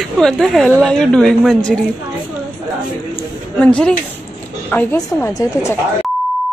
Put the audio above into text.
What the hell are you doing, Manjiri? Manjiri, I guess तू माझ्या इथे check.